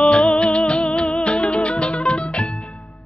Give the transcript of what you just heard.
(no speech)